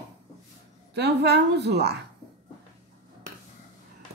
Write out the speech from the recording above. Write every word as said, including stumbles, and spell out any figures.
Então, vamos lá.